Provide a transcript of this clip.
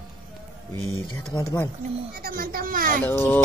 Wih, lihat teman-teman. Teman-teman. Halo.